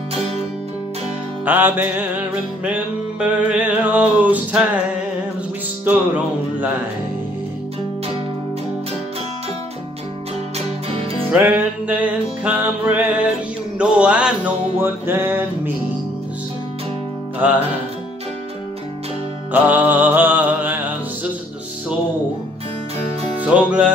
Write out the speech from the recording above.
I've been remembering all those times we stood on line. Friend and comrade, you know I know what that means. This is the soul, so glad.